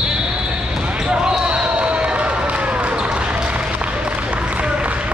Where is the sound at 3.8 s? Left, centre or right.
Right.